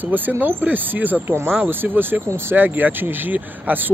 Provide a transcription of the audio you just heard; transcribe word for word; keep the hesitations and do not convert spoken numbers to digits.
Você não precisa tomá-lo se você consegue atingir a sua